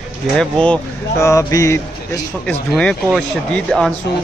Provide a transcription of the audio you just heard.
जो है वो भी इस धुएं को शदीद आंसू।